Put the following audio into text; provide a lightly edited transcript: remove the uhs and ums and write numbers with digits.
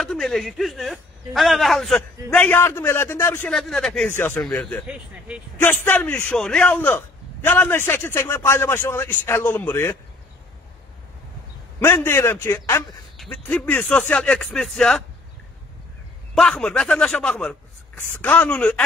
Yardım eləyəcək, düzdür? Hələ və hələ nə yardım elədi, nə bir şey elədi, nə də pensiyasını verdi. Heç nə, heç nə. Göstərməyin şou, reallıq. Yalandan şəkil çəkmək, paylaşmaqla iş həll olunmur. Mən deyirəm ki, tibbi sosial ekspertiza baxmır, vətəndaşa baxmır. Qanunu.